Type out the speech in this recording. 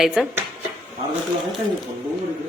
अर्धा किलो आहे का नाही? पण बघू बरं इकडे.